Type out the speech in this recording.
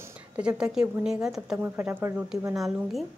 तो जब तक ये भुनेगा तब तक मैं फटाफट रोटी बना लूँगी।